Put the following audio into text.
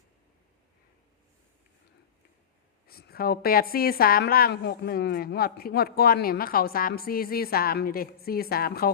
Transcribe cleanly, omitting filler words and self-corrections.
เขา843ล่าง61เนี่ยงวดก้อนเนี่ยมาเขา3443นี่เด้43เขา